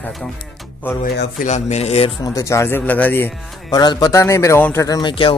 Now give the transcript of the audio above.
खाता हूँ। और भाई अब फिलहाल मैंने एयरफोन तो चार्जर लगा दिए, और आज पता नहीं मेरे होम थिएटर में क्या।